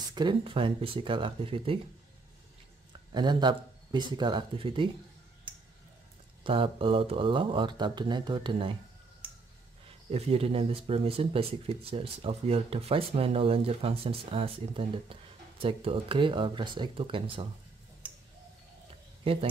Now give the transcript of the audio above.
Screen, find physical activity, and then tap physical activity, tap allow to allow or tap deny to deny. If you deny this permission, basic features of your device may no longer function as intended. Check to agree or press X to cancel. Okay, thank